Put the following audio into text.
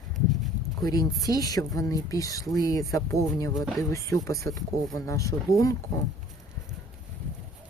Корінці, щоб вони пішли заповнювати усю посадкову нашу лунку.